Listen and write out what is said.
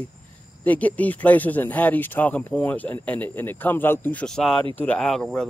They get these places and have these talking points, and it comes out through society, through the algorithm.